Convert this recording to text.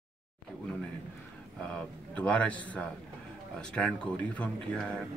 कि उन्होंने दोबारा इस स्टैंड को रिफर्म किया है।